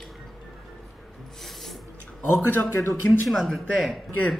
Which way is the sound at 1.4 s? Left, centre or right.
Centre.